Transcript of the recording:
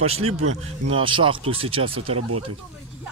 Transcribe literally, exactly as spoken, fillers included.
Пошли бы на шахту сейчас это работать?